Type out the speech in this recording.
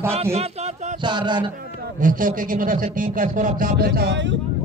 बाकी 4 रन। इस चौके की मदद से टीम का स्कोर अब जा पहुंचा।